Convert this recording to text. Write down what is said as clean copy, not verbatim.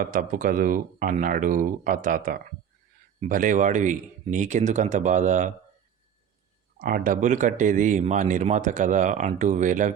తప్పు కదూ అన్నాడు ఆ తాత. భలే వాడివి, నీకెందుకంత బాధ? ఆ డబ్బులు కట్టేది మా నిర్మాత కదా అంటూ వేలం.